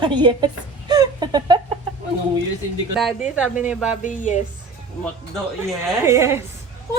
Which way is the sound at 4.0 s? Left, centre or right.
Left.